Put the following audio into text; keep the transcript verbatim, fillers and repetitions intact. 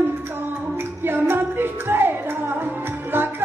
Chiamando espera la.